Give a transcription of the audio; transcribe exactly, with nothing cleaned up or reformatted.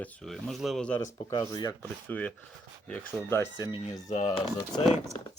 Працює. Можливо, зараз покажу, як працює, якщо вдасться мені за, за цей.